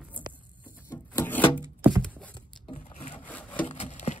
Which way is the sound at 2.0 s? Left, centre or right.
Centre.